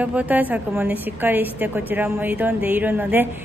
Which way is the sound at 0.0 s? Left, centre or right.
Centre.